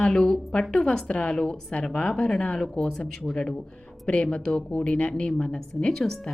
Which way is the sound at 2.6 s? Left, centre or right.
Centre.